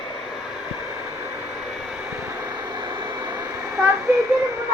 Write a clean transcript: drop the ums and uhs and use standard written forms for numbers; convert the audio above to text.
Tavsiye ederim bunu.